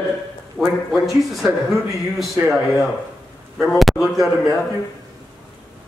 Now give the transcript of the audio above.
When Jesus said, "Who do you say I am?" Remember what we looked at in Matthew?